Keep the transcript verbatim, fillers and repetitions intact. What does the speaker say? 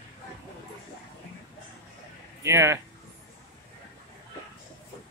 Nie.